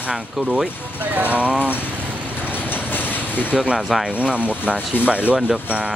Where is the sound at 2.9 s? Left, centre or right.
Left.